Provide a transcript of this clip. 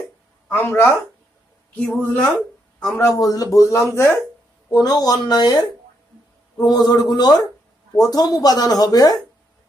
আমরা কি বুঝলাম? আমরা বুঝলাম যে কোনো অন্যায়ের ক্রমজোড়গুলোর প্রথম উপাদান হবে।